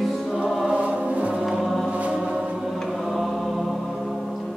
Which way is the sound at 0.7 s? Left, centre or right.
Right.